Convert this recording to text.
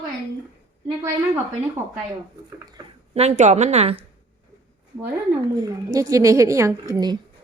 ในไกลมันเข้าไปในขอกไก่หรอ นั่งจอบมันน่ะ บ่ได้นางมือหรอ ยายกินนี่เฮ็ดอีหยังกินนี่